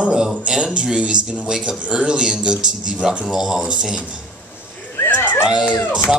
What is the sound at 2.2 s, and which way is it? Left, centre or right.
Speech, centre.